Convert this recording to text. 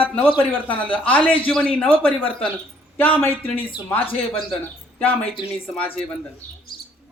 नवपरिवर्तन आलं. आले जीवनी नवपरिवर्तन, त्या मैत्रिणीस माझे वंदन, त्या मैत्रिणीस माझे वंदन.